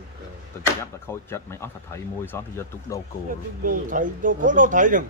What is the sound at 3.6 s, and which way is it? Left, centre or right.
Speech, right.